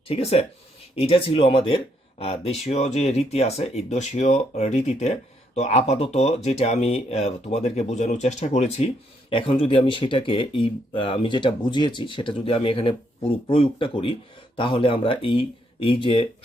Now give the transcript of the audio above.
ঠিক আছে, এটা ছিল আমাদের দেশীয় যে রীতি আছে, এই দেশীয় রীতিতে। তো আপাতত যেটা আমি তোমাদেরকে বোঝানোর চেষ্টা করেছি, এখন যদি আমি সেটাকে আমি যেটা বুঝিয়েছি সেটা যদি আমি এখানে পুরো প্রয়োগটা করি, তাহলে আমরা এই যে।